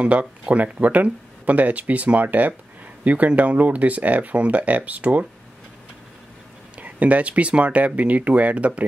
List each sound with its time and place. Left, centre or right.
0.0 s speech: right
6.8 s speech: right